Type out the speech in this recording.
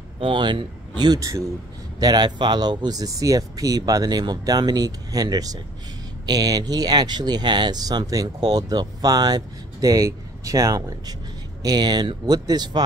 On YouTube that I follow, who's a CFP by the name of Dominique Henderson. And he actually has something called the 5-day challenge. And with this